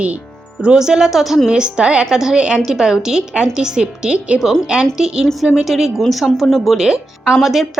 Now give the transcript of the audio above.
Rosella তথা মেস্তা একাধারে অ্যান্টিবায়োটিক, অ্যান্টিসেপটিক এবং অ্যান্টি ইনফ্লেমেটরি গুণসম্পন্ন বলে আমাদের।